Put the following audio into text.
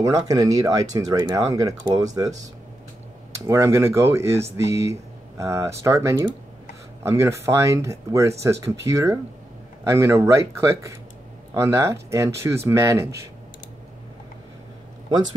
We're not going to need iTunes right now. I'm going to close this. Where I'm going to go is the Start menu. I'm going to find where it says Computer. I'm going to right click on that and choose Manage. Once